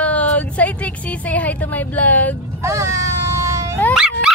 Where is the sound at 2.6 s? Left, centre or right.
Right.